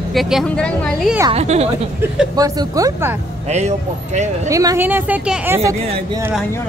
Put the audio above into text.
Que es un gran malía. Por su culpa. Ellos, ¿por qué? Imagínense que eso. Ahí viene la señora.